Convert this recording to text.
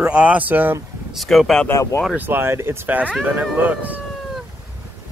Awesome. Scope out that water slide. It's faster than it looks.